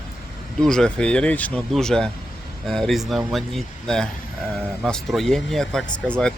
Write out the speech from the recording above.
Дуже феєрично, дуже різноманітне настроєння, так сказати.